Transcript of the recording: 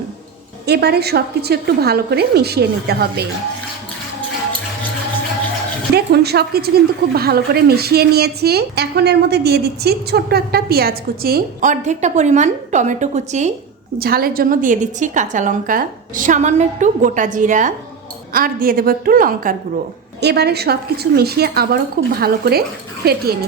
এবারে সব কিছু একটু ভালো করে মিশিয়ে নিতে হবে। দেখুন, সব কিছু কিন্তু খুব ভালো করে মিশিয়ে নিয়েছি। এখন এর মধ্যে দিয়ে দিচ্ছি ছোট্ট একটা পেঁয়াজ কুচি, অর্ধেকটা পরিমাণ টমেটো কুচি, ঝালের জন্য দিয়ে দিচ্ছি কাঁচা লঙ্কা, সামান্য একটু গোটা জিরা, আর দিয়ে দেবো একটু লঙ্কার গুঁড়ো। এবারে সব কিছু মিশিয়ে আবারও খুব ভালো করে ফেটিয়ে নিতে।